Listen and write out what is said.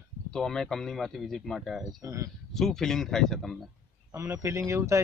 તો અમે કંપનીમાંથી વિઝિટ માટે આવ્યા છીએ. શું ફિલિંગ થાય છે તમને? અમને ફિલિંગ એવું થાય.